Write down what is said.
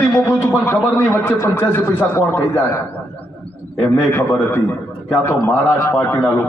મોકલું છું, પણ ખબર નહીં વચ્ચે 85 પૈસા કોણ ખાઈ જાય. એમને ખબર હતી કે આ તો મારા જ પાર્ટીના લોકો.